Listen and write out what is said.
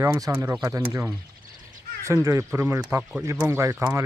대왕산으로 가던 중 선조의 부름을 받고 일본과의 강화를.